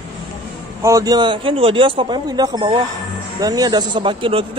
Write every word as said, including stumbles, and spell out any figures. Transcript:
Kalau dia naikin juga dia stopnya pindah ke bawah. Dan ini ada sensor parkir dua titik.